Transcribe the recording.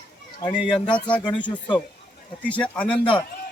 आणि यंदाचा गणेशोत्सव अतिशय आनंदात.